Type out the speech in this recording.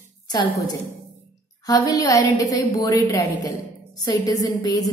Chalcogen. How will you identify borate radical? So it is in page